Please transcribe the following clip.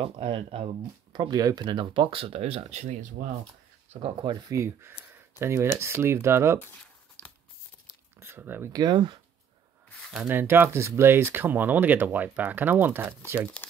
I'll probably open another box of those actually as well. So I've got quite a few. So anyway, let's sleeve that up. So there we go. And then Darkness Ablaze, come on, I want to get the white back, and I want that.